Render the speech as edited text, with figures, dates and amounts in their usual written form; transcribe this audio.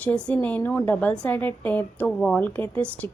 వచ్చేసి నేను double sided టేప్తో వాల్కి అయితే స్టిక్.